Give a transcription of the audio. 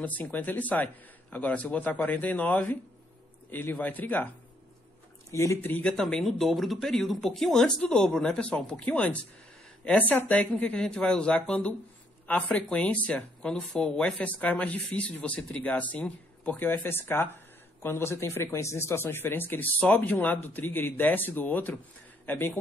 De 50 ele sai. Agora, se eu botar 49, ele vai trigar. E ele triga também no dobro do período, um pouquinho antes do dobro, né, pessoal? Um pouquinho antes. Essa é a técnica que a gente vai usar quando a frequência, quando for o FSK é mais difícil de você trigar assim, porque o FSK, quando você tem frequências em situações diferentes, que ele sobe de um lado do trigger e desce do outro, é bem